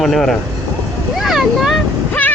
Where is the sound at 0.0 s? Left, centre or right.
Centre.